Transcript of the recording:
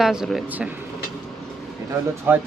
Glass রয়েছে। এটা হলো 6।